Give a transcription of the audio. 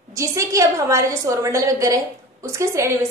जिसे कि अब हमारे जो सौरमंडल में ग्रह उसके श्रेणी में।